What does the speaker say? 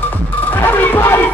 Everybody.